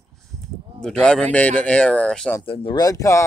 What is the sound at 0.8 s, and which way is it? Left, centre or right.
Speech, centre.